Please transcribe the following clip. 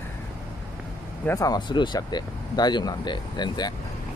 皆さんはスルーしちゃって大丈夫なんで、全然。